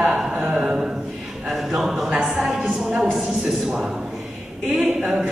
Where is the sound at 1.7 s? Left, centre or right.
Centre.